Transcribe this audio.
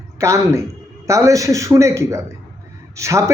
কান নেই, তাহলে সে শুনে কিভাবে? সাপের।